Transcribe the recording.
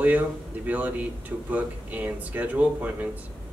The ability to book and schedule appointments.